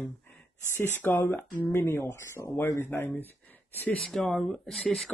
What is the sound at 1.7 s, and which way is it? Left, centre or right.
Speech, left.